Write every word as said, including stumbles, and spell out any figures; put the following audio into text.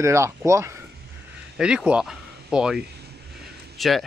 L'acqua e di qua poi c'è.